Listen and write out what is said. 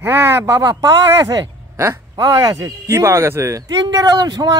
হ্যাঁ বাবা, পাওয়া গেছে। হ্যাঁ, পাওয়া গেছে। কি পাওয়া গেছে? তিনটে রকম সমান।